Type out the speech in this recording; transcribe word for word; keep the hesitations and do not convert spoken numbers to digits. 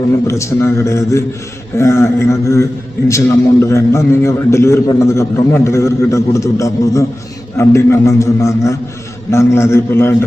ஒன்றும் பிரச்சனை கிடையாது. எனக்கு இனிஷியல் அமௌண்ட் வேணும்னா நீங்கள் டெலிவரி பண்ணதுக்கப்புறமா டிரைவர்கிட்ட கொடுத்து விட்டால் போதும் அப்படின்னு அண்ணன் சொன்னாங்க. நாங்களும் அதே போல்.